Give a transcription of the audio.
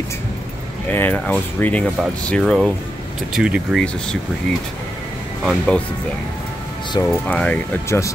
And I was reading about 0 to 2 degrees of superheat on both of them. So I adjusted.